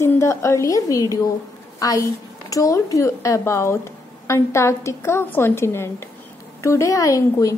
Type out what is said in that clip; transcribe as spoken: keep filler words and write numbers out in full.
In the earlier video, I told you about Antarctica continent. Today I am going